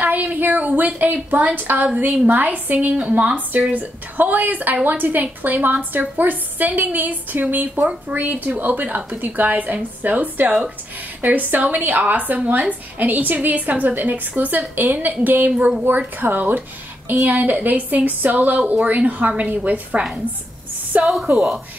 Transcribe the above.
I am here with a bunch of the My Singing Monsters toys. I want to thank PlayMonster for sending these to me for free to open up with you guys. I'm so stoked. There's so many awesome ones, and each of these comes with an exclusive in-game reward code, and they sing solo or in harmony with friends. So cool.